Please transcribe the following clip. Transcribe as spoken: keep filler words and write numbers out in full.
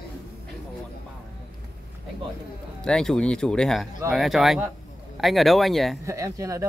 Đây anh chủ chủ đây hả? Vâng, em chào anh. Anh ở đâu anh nhỉ? Em trên là đâu?